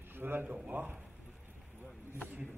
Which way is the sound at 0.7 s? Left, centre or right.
Right.